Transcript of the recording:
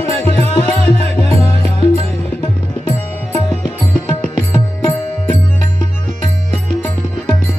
तुळशी हार गळा घाले.